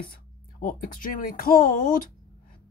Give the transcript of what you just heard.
Or extremely cold.